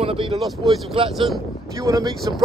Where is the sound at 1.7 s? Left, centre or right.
Centre.